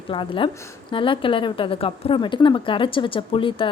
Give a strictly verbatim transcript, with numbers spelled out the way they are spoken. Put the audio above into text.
அதில் நல்லா கிளறி விட்டதுக்கு அப்புறமேட்டுக்கு நம்ம கரைச்சி வச்ச புளி த.